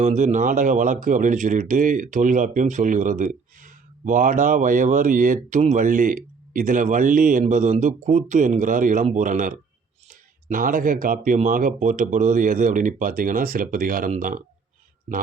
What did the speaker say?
வந்து நாடக வழக்கு அப்படின்னு சொல்லிட்டு தொல்காப்பியம் சொல்கிறது. வாடா வயவர் ஏத்தும் வள்ளி, இதில் வள்ளி என்பது வந்து கூத்து என்கிறார் இளம்பூரணர். நாடக காப்பியமாக போற்றப்படுவது எது அப்படின்னு பார்த்தீங்கன்னா சிலப்பதிகாரம் தான்.